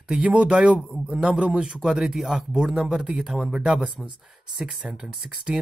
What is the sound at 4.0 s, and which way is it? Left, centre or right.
Speech, centre.